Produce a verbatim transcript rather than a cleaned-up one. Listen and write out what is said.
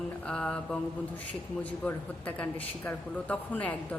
বঙ্গবন্ধু শেখ মুজিবুর হত্যাকাণ্ডের শিকার হলো, তখনও একদল।